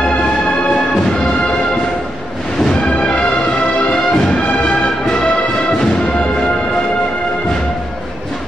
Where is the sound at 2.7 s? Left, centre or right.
Left.